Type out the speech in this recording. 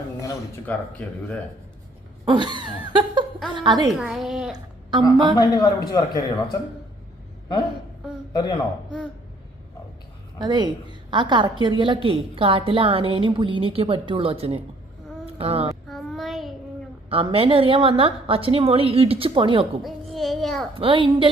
ഇങ്ങനെ പിടിച്ച് കറക്കി എറിയൂലേ? അതെ അമ്മ. അമ്മ എന്റെ കാല് പിടിച്ച് കറക്കി എറിയണോ അച്ഛൻ? ഏ? എറിയണോ? ഓക്കെ. അതെ, ആ കറക്കെറിയലൊക്കെ കാട്ടിലെ ആനേനെയും പുലീനെയൊക്കെ പറ്റുള്ളൂ അച്ഛന്. ആ അമ്മേനെ എറിയാൻ വന്നാ അച്ഛനെയും മോളെ ഇടിച്ച് പണി വെക്കും. ആ ഇന്റെ.